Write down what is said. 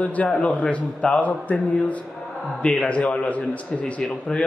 Ya los resultados obtenidos de las evaluaciones que se hicieron previamente.